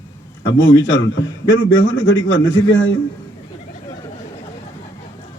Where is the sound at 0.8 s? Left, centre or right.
Left.